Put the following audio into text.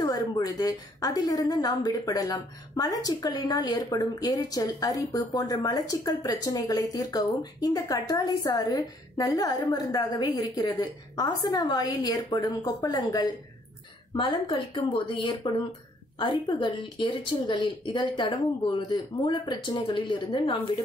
வரும் பொழுது அதிலிருந்து நாம் விடுபடலாம். மலச்சிக்கலினால் ஏற்படும் எரிச்சல், அரிப்பு போன்ற மலச்சிக்கல் பிரச்சனைகளை தீர்க்கவும் இந்த கற்றாழை சாறு நல்ல அருமருந்தாகவே இருக்கிறது. ஆசன வாயில் ஏற்படும் கொப்பளங்கள், மலம் கழிக்கும் போது ஏற்படும் அரிப்புகள், எரிச்சல்களில் இதில் தடவும் பொழுது மூல பிரச்சனைகளில் இருந்து நாம்